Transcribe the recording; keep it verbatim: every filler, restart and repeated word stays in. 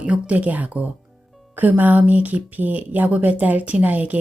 욕되게 하고 그 마음이 깊이 야곱의 딸 디나에게.